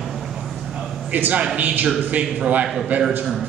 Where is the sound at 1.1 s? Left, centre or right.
Right.